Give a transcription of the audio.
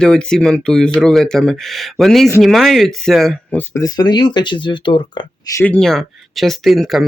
Оці монтую з рулетами. Вони знімаються, господи, з понеділка чи з вівторка. Щодня частинками.